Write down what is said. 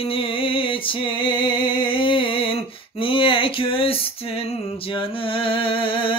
için niye küstün canım?